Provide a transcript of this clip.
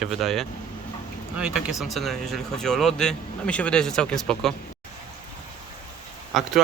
Wydaje. No i takie są ceny, jeżeli chodzi o lody. No mi się wydaje, że całkiem spoko. Aktualnie.